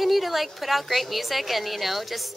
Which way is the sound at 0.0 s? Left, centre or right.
Centre.